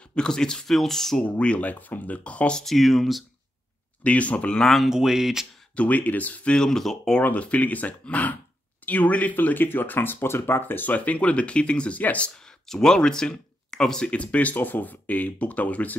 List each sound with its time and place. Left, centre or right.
0.1 s speech: centre
1.4 s speech: left
2.6 s speech: centre
4.0 s speech: left
4.8 s speech: centre
5.8 s speech: left
6.5 s speech: centre
7.3 s speech: left
10.6 s speech: left
12.4 s speech: centre
14.1 s speech: left
14.5 s speech: left